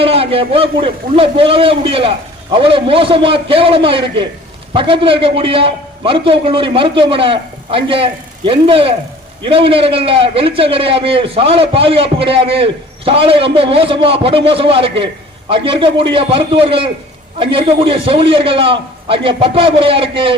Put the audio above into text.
அங்கே போகக்கூடிய உள்ள போகவே முடியல, அவ்வளவு மோசமா கேவலமா இருக்கு. பக்கத்தில் இருக்கக்கூடிய மருத்துவக் கல்லூரி மருத்துவமனை அங்கே எந்த இரவு நேரங்கள்ல வெளிச்சம் கிடையாது, சாலை பாதுகாப்பு கிடையாது, சாலை ரொம்ப மோசமா படுமோசமா இருக்கு. அங்க இருக்கக்கூடிய மருத்துவர்கள், அங்க இருக்கக்கூடிய செவிலியர்கள்லாம் அங்கே பற்றாக்குறையா இருக்கு.